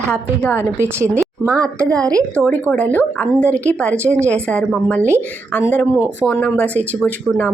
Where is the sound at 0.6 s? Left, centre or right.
Right.